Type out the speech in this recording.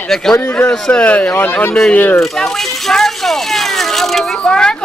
What are you going to say on New Year's? That we sparkle. That we sparkle.